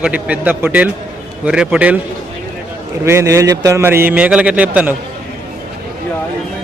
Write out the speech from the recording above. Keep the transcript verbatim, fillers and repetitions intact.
ఒకటి పెద్ద పొటేల్, గొర్రె పొటేల్, ఇరవై ఎనిమిది వేలు చెప్తాను. మరి ఈ మేకలకి ఎట్లా చెప్తాను?